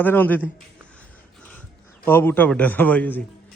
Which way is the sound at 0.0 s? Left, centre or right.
Centre.